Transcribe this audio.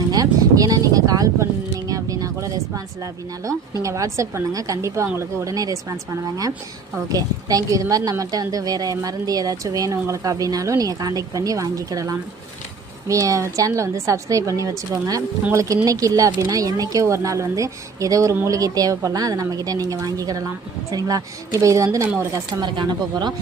ஏன்னா நீங்கள் கால் பண்ணீங்க அப்படின்னா கூட ரெஸ்பான்ஸ் இல்லை அப்படின்னாலும் நீங்கள் வாட்ஸ்அப் பண்ணுங்கள், கண்டிப்பாக உங்களுக்கு உடனே ரெஸ்பான்ஸ் பண்ணுவாங்க. Okay, thank you. இது மாதிரி நம்மகிட்ட வந்து வேறு மருந்து ஏதாச்சும் வேணும் உங்களுக்கு அப்படின்னாலும் நீங்கள் காண்டாக்ட் பண்ணி வாங்கிக்கிடலாம். சேனலை வந்து சப்ஸ்கிரைப் பண்ணி வச்சுக்கோங்க. உங்களுக்கு இன்றைக்கி இல்லை அப்படின்னா என்றைக்கோ ஒரு நாள் வந்து ஏதோ ஒரு மூலிகை தேவைப்படலாம், அதை நம்மக்கிட்ட நீங்கள் வாங்கிக்கிடலாம். சரிங்களா? இப்போ இது வந்து நம்ம ஒரு கஸ்டமருக்கு அனுப்ப போகிறோம்.